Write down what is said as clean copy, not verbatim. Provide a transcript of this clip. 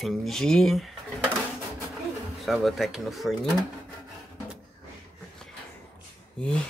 Entendi. Só botar aqui no forninho. E